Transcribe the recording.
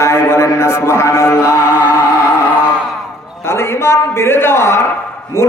বলেন না সুবহানাল্লাহ। তাহলে ঈমান বেড়ে যাওয়ার মূল